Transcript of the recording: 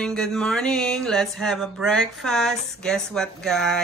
Good morning. Let's have a breakfast. Guess what, guys?